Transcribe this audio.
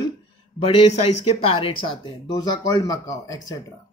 बड़े साइज के पैरेट्स आते हैं, those are called macaw etcetera.